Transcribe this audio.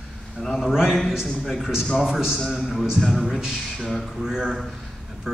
And on the right is Yngve Kristoffersen, who has had a rich career at